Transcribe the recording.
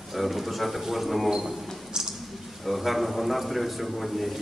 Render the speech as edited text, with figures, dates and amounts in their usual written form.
Побажати кожному гарного настрою сьогодні.